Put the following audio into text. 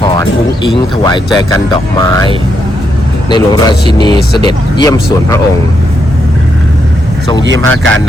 รอุ๊งอิ๊งถวายแจกันดอกไม้ ในหลวงราชินีเสด็จเยี่ยมสวนพระองค์ ทรงเยี่ยมพระอาการ